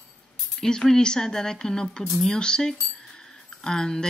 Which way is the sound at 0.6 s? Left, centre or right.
Centre.